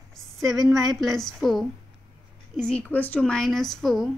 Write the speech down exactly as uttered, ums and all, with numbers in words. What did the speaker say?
Seven y plus four is equals to minus four.